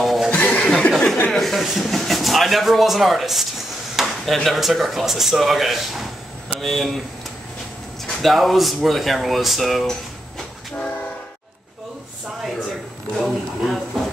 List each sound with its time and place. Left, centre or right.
0.0 s chuckle: centre
0.3 s chuckle: left
0.7 s chuckle: centre
1.3 s a sound: centre
4.5 s speech: centre
8.1 s speech: centre
13.2 s a sound: centre